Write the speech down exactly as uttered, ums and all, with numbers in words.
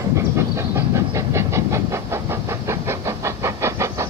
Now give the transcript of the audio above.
(no speech)